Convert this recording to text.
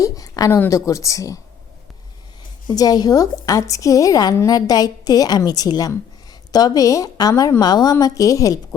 আনন্দ করছে। যাই হোক, আজকে রান্নার দায়িত্বে আমি ছিলাম, তবে আমার মাও আমাকে হেল্প।